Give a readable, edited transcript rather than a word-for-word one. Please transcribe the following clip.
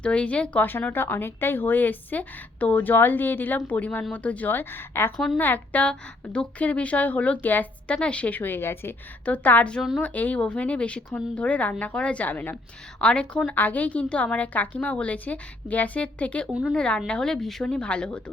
তো এই যে কষানোটা অনেকটাই হয়ে এসছে, তো জল দিয়ে দিলাম পরিমাণ মতো জল। এখন না একটা দুঃখের বিষয় হলো গ্যাসটা না শেষ হয়ে গেছে, তো তার জন্য এই ওভেনে বেশিক্ষণ ধরে রান্না করা যাবে না। অনেকক্ষণ আগেই কিন্তু আমার এক কাকিমা বলেছে গ্যাসের থেকে উনুনে রান্না হলে ভীষণই ভালো হতো।